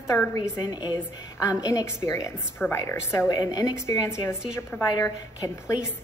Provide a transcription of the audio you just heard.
Third reason is inexperienced providers. So an inexperienced anesthesia provider can place